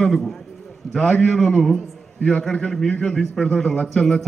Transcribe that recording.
అందుకు జాగియనోళ్ళు ఈ అక్కడికి వెళ్ళి మీదికెళ్ళి తీసి పెడతారట లచ్చలు లచ్చలు.